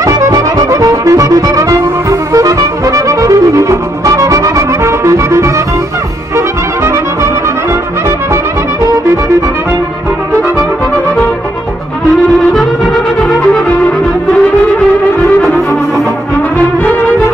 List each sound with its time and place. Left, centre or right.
0.0 s music: right
6.3 s brass instrument: right
12.1 s brass instrument: centre